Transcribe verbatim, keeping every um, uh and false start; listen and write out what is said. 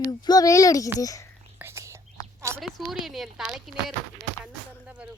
இவ்வளோ வெயில் அடிக்குது. அப்படியே சூரியன் என் தலைக்கு நேர் இருக்கு. நான் கண்ணு திறந்தா பாரு.